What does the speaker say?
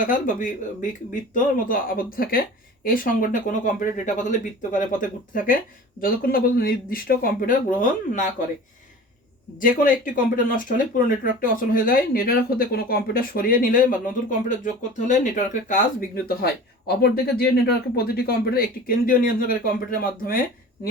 বা বৃত্তর মতো আবদ্ধ থাকে। এই সংগঠনে কোনো কম্পিউটার ডেটা বদলে বৃত্তাকারের পথে ঘুরতে থাকে যতক্ষণ না পর্যন্ত নির্দিষ্ট কম্পিউটার গ্রহণ না করে। যে কোনো একটি কম্পিউটার নষ্ট হলে পুরো নেটওয়ার্কটি অচল হয়ে যায়। নেটওয়ার্ক হতে কোনো কম্পিউটার সরিয়ে নিলে বা নতুন কম্পিউটার যোগ করতে হলে নেটওয়ার্কের কাজ বিঘ্নিত হয়। অপরদিকে যে নেটওয়ার্কের প্রতিটি কম্পিউটার একটি কেন্দ্রীয় নিয়ন্ত্রণকারী কম্পিউটারের মাধ্যমে।